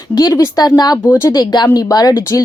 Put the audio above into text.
ગીર વિસ્તારના ભોજદે ગામની બારડ ઝીલ.